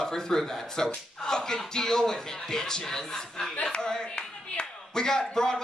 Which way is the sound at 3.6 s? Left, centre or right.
Left.